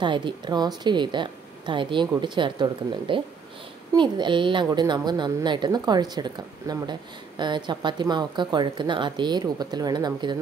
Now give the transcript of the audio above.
തരി, റോസ്റ്റ് ചെയ്ത തരിയും കൂടി ചേർത്ത് കൊടുക്കുന്നുണ്ട്. ഇനി ഇതെല്ലാം കൂടി നമുക്ക് നന്നായിട്ടൊന്ന് കുഴച്ചെടുക്കാം. നമ്മുടെ ചപ്പാത്തി മാവൊക്കെ കുഴക്കുന്ന അതേ രൂപത്തിൽ വേണം നമുക്കിതൊന്ന്.